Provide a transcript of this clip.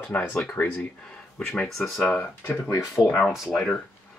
Skeletonize like crazy, which makes this typically a full ounce lighter.